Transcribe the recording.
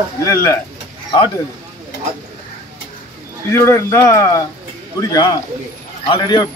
இல்லை இல்லை, ஆட்டு அது உயிரோட இருந்தால் துடிக்கும். ஆல்ரெடியாக.